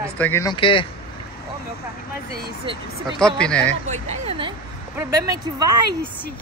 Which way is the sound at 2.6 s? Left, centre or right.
Centre.